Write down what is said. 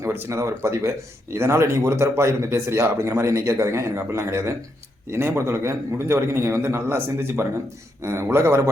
ஒரு சின்னதாக ஒரு பதிவு. இதனால் நீ ஒரு தரப்பாக இருந்து பேசுறியா அப்படிங்கிற மாதிரி என்னை கேட்காதீங்க. எனக்கு அப்படிலாம் கிடையாது. என்னைய பொறுத்தளவுக்கு முடிஞ்ச வரைக்கும் நீங்கள் வந்து நல்லா சிந்திச்சு பாருங்கள். உலக.